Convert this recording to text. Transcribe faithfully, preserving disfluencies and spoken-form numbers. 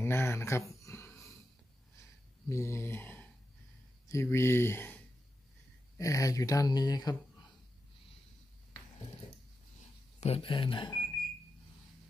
หน้านะครับ มี ทีวี แอร์อยู่ด้านนี้ครับ เปิดแอร์นะ